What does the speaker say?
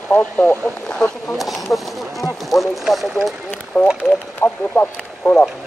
Tall på 1:42,47 og legger seg med det inn på en andreplass så langt.